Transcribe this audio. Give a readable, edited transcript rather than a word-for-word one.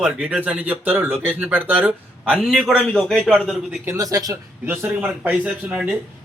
వాళ్ళు డీటెయిల్స్ అన్ని చెప్తారు, లొకేషన్ పెడతారు, అన్నీ కూడా మీకు ఒకే చోట దొరుకుతుంది. కింద సెక్షన్ ఇది వచ్చేసరికి మనకి పై సెక్షన్ అండి.